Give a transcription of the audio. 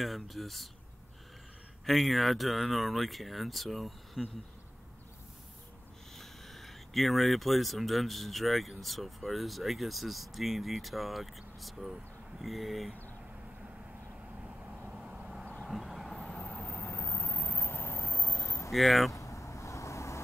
I'm just hanging out doing I normally can, so getting ready to play some Dungeons and Dragons so far. I guess this is D&D talk, so yay. Yeah.